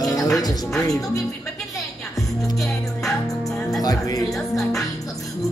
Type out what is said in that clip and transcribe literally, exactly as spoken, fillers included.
Uh, looks like some weed. Bien firme, bien leña. Yo quiero un loco que me I like weed. Los gallitos.